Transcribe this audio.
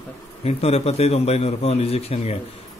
875, 900 ರೂಪಾಯಿ ಒಂದು ಇಂಜೆಕ್ಷನ್ಗೆ.